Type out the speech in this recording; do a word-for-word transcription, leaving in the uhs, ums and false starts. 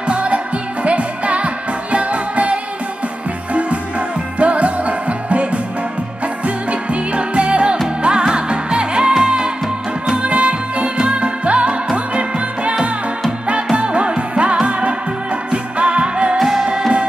오래 인생아 연애는 결혼은 선택 가슴이 뛰는 대로 가면 돼. 눈물의 이별은 거품일 뿐이야. 다가올 사랑 두렵지 않아.